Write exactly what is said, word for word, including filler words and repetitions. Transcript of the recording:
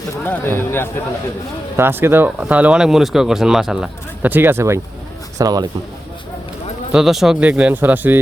তো আজকে তো তাহলে অনেক মরিচ ক্রয় করছেন মাশাল্লাহ। তো ঠিক আছে ভাই, আসসালামু আলাইকুম। তো দর্শক দেখলেন সরাসরি।